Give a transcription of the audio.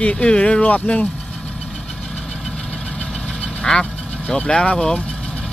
อื้อรอบนึง อ้าวจบแล้วครับผม